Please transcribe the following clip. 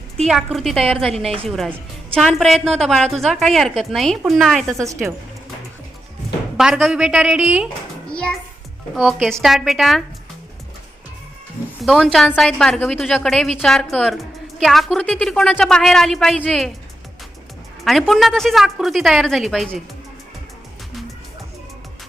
ती आकृती तयार झाली नाही शिवराज. छान प्रयत्न होता बाळा तुझा, काही हरकत नाही, पुन्हा आहे तसंच ठेव. भार्गवी बेटा, ready? Yes. Okay, start बेटा. दोन चान्स आहेत भार्गवी तुझ्याकडे. विचार कर की आकृती त्रिकोणाच्या बाहेर आली पाहिजे आणि पुन्हा तशीच आकृती तयार झाली पाहिजे.